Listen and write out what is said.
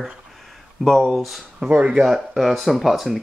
Bowls. I've already got some pots in the